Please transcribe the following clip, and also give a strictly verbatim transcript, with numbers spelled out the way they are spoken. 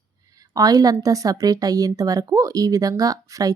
Oil అంతా separate అయ్యేంత వరకు ఈ విధంగా ఫ్రై.